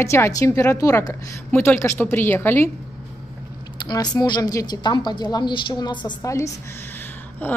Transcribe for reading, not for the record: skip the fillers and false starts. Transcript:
Хотя температура, мы только что приехали с мужем, дети там по делам еще у нас остались.